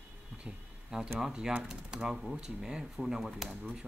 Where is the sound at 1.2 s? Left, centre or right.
Centre.